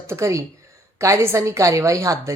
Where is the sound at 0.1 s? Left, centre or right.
Right.